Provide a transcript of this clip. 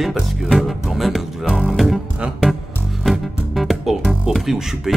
Parce que quand même, hein, au prix où je suis payé.